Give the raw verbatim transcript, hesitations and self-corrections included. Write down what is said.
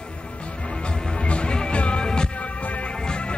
(no speech)